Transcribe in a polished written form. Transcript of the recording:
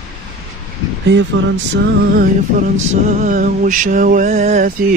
Ya Fransa, ya Fransa, ucawat.